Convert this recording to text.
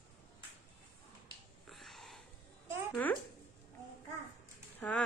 हाँ।